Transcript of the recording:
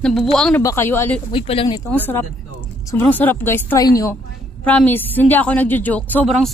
Nabubuang na ba kayo? Amoy pa lang nito. Ang sarap. Sobrang sarap, guys. Try nyo. Promise, hindi ako nagjo-joke. Sobrang